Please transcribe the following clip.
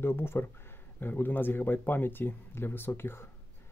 Відеобуфер у 12 ГБ пам'яті для високих.